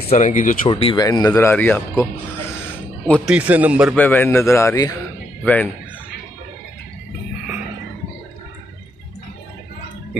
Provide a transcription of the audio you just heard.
इस तरह की जो छोटी वैन नज़र आ रही है आपको, वो तीसरे नंबर पे वैन नज़र आ रही है, वैन।